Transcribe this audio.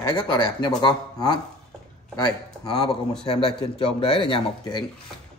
Rất là đẹp nha bà con. Đó. Đây, đó, bà con mình xem đây, trên chôn đế này nha, một chuyện.